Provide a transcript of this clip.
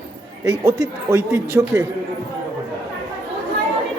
এই অতীত ঐতিহ্যকে।